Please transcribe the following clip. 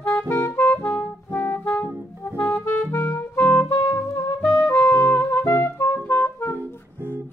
(no speech)